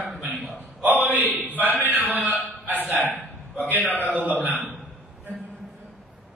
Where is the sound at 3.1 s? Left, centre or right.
Left.